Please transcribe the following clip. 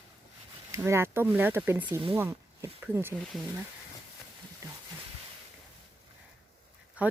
เวลาต้มแล้วจะเป็นสีม่วง เห็ดผึ้งชนิดนี้นะ ดอก เขา